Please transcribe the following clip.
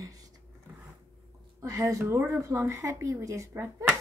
Has Lord Plum happy with his breakfast?